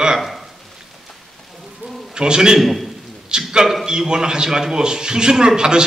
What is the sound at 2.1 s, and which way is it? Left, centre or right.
Speech, centre.